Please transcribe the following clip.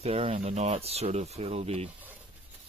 There, and the knots sort of, it'll be